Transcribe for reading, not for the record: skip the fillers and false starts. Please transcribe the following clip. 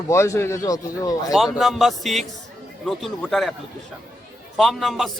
বয়স হয়ে গেছে অথচ। ফর্ম নাম্বার 6, নতুন voter application form number.